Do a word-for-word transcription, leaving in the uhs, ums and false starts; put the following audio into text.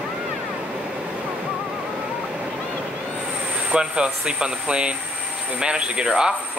Gwen fell asleep on the plane. We managed to get her off the plane.